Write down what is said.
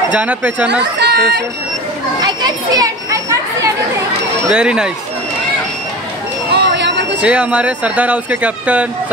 जाना पहचाना face है। I can't see it. I can't see anything. Very nice. Oh, यहाँ पर कुछ ये हमारे सरदार हाउस के कैप्टन।